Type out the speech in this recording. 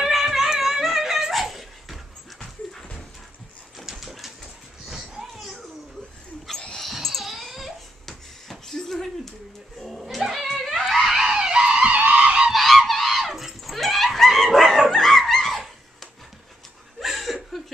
She's not even doing it.